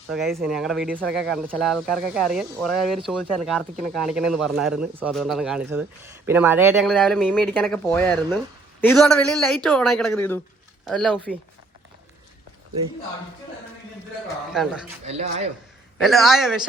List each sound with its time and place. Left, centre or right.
0.1 s speech: centre
14.5 s speech: centre
15.0 s speech: centre
16.0 s speech: centre